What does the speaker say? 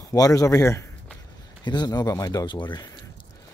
Water's over here. He doesn't know about my dog's water.